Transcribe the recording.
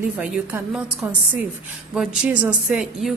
You cannot conceive. But Jesus said, you